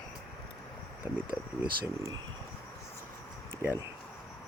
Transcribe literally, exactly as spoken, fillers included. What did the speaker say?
Tabitha Tourism. Yan.